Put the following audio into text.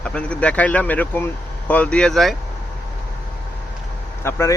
আপনাদেরকে দেখাইলাম এরকম ফল দিয়ে যায়। আপনারা।